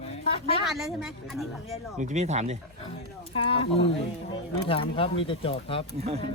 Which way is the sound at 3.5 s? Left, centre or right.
Centre.